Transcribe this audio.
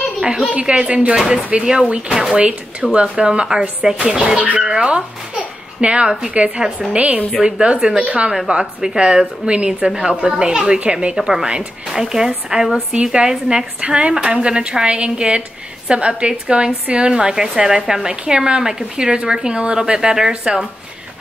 I hope you guys enjoyed this video. We can't wait to welcome our second little girl. Now, if you guys have some names, leave those in the comment box because we need some help with names. We can't make up our mind. I guess I will see you guys next time. I'm gonna try and get some updates going soon. Like I said, I found my camera, my computer's working a little bit better, so